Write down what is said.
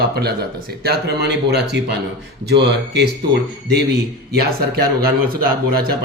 वापरला जात असे. त्याचप्रमाणे बोराची पानं ज्वर, केस्तूळ, देवी यासारख्या रोगांवर सुद्धा बोराच्या.